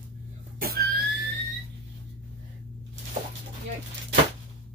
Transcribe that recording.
Yoink.